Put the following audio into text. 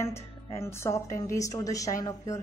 And soft and restore the shine of your